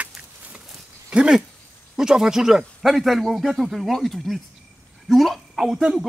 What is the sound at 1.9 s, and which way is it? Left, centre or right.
Speech, centre.